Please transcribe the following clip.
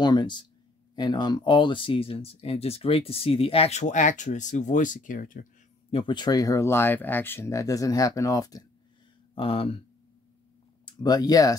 Performance and all the seasons, and just great to see the actual actress who voiced the character, you know, portray her live action. That doesn't happen often. But yeah,